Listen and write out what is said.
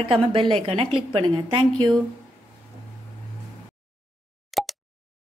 மறக்காமல் பெல் ஐக்கானை கிளிக் பண்ணுங்கள். Thank you.